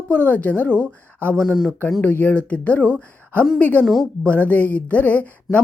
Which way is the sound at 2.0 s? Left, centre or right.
Left.